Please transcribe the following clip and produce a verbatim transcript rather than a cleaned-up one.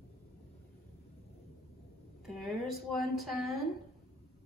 There's one ten.